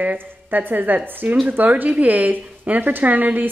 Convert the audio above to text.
That says that students with lower GPAs in a fraternity